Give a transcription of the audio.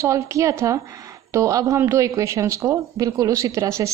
Solve किया था, तो अब हम दो इक्वेशंस को बिल्कुल उसी तरह से।